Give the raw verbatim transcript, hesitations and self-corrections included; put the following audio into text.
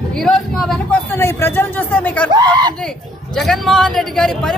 ఈ రోజు మా వెనక వస్తున్న ఈ ప్రజలను చూస్తే మీకు అర్థమవుతుంది జగన్మోహన్ రెడ్డి గారి పరి.